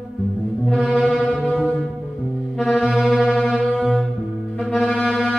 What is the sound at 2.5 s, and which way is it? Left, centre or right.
Music, centre.